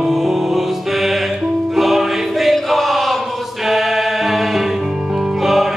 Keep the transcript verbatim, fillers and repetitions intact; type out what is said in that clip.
Te, glorificamus te.